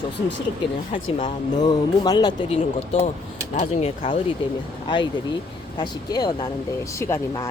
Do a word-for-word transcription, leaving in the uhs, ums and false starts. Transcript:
조심스럽기는 하지만 너무 말라뜨리는 것도 나중에 가을이 되면 아이들이 다시 깨어나는데 시간이 많이.